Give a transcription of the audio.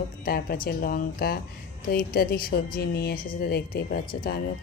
তারপর আছে লঙ্কা, তো ইত্যাদি সবজি নিয়ে এসেছে, তো দেখতেই পাচ্ছ। তো আমিও।